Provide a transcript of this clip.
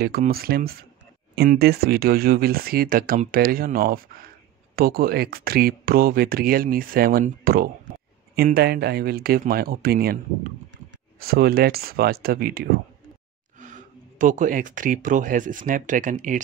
Alaikum Muslims. In this video you will see the comparison of Poco X3 Pro with Realme 7 Pro. In the end I will give my opinion. So let's watch the video. Poco X3 Pro has Snapdragon 8.